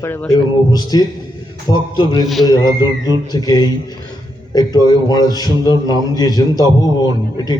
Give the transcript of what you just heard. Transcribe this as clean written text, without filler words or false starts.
এবং উপস্থিত ভক্তবৃন্দ যারা দূর দূর থেকে এই একটু আগে মহারাজ সুন্দর নাম দিয়েছেন তপোবন, এটি।